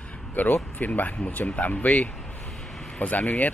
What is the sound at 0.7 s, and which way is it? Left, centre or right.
Speech, left.